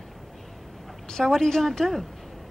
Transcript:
So what are you going to do?